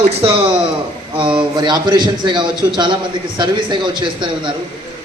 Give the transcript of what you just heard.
ఉచిత మరి ఆపరేషన్సే కావచ్చు, చాలా మందికి సర్వీసే కావచ్చు చేస్తూనే ఉన్నారు.